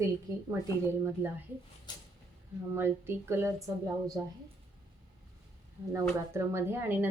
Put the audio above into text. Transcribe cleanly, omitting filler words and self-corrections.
Silkie मटेरियलमधला आहे. Multi कलरचा blouse आहे नवरात्रमध्ये आणि.